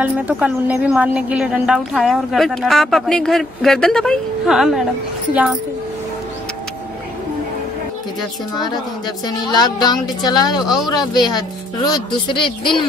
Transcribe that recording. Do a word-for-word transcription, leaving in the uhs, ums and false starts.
में तो कल उनने भी मारने के लिए डंडा उठाया और गर्दन आप अपने घर गर्दन दबाई? हाँ मैडम, यहाँ पे कि जब से मारा थे, जब से नहीं लॉकडाउन चला है और अब बेहद रोज दूसरे दिन।